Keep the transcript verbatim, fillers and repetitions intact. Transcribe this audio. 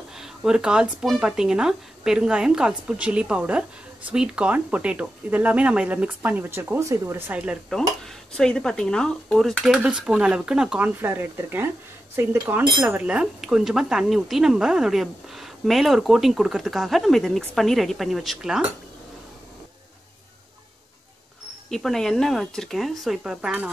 ஒரு கால் ஸ்பூன் பார்த்தீங்கன்னா பெருங்காயம், கால் spoon chilli powder, sweet corn, potato இதெல்லாமே நம்ம இதில் மிக்ஸ் பண்ணி வச்சுருக்கோம். ஸோ இது ஒரு சைடில் இருக்கட்டும். ஸோ இது பார்த்தீங்கன்னா ஒரு டேபிள் ஸ்பூன் அளவுக்கு நான் கார்ன்ஃப்ளவர் எடுத்திருக்கேன். ஸோ இந்த கார்ன்ஃப்ளவரில் கொஞ்சமாக தண்ணி ஊற்றி நம்ம அதோடைய மேலே ஒரு கோட்டிங் கொடுக்கறதுக்காக நம்ம இதை மிக்ஸ் பண்ணி ரெடி பண்ணி வச்சுக்கலாம். இப்போ நான் எண்ணெய் வச்சுருக்கேன். ஸோ இப்போ பேன்.